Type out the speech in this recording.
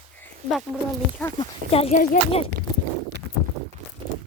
Bak buradan değil, kalkma. Gel gel gel gel.